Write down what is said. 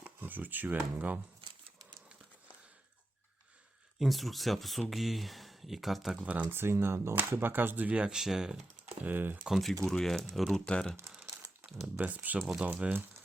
Wrzuciłem go. Instrukcja obsługi i karta gwarancyjna. No, chyba każdy wie, jak się konfiguruje router bezprzewodowy.